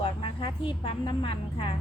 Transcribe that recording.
วกนะคะที่ปั๊มน้ำมันค่ะ